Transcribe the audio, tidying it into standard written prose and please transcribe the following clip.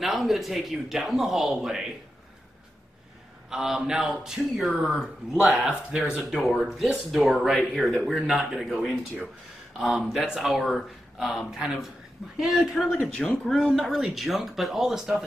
Now I'm going to take you down the hallway. Now, to your left, there's a door. This door right here that we're not going to go into. That's our kind of like a junk room. Not really junk, but all the stuff.